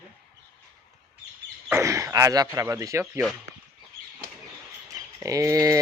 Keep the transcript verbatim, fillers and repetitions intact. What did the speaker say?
આ જાફરાબાદી છે પ્યોર. એ.